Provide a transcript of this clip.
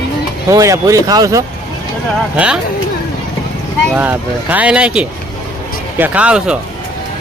હું એટલે પૂરી ખાવ છો? હા, વાહ ભાઈ, ખાઈ નાખી કે ખાવ છો?